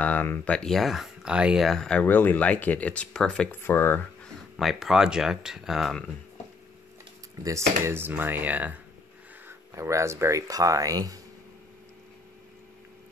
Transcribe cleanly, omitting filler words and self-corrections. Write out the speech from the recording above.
But yeah, I really like it. It's perfect for my project. This is my Raspberry Pi.